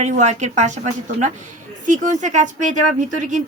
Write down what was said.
ওয়ার্কের পাশাপাশি তোমরা সিকোয়েন্সের কাজ পেয়ে যাবা। ভিতরে কিন্তু।